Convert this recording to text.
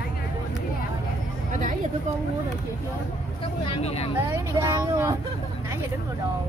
Hồi nãy giờ tôi con mua đồ chị chưa? Có bữa ăn không? Ê, cái này ngon luôn. Nãy giờ đứng mua đồ.